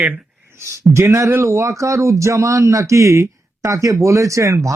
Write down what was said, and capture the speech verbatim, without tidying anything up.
General Waker Uzzaman নাকি তাকে বলেছেন।